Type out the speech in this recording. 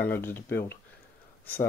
Downloaded the build. So.